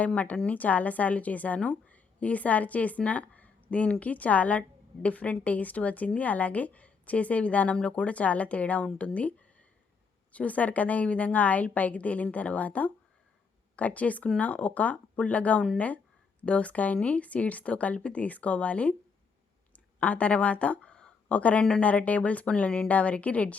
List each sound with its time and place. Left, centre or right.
0.1 s a woman's voice: left
10.3 s a woman's voice: left
19.7 s a sound: left
21.8 s speech: left